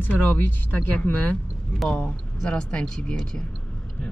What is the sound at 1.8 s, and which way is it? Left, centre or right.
Speech, left.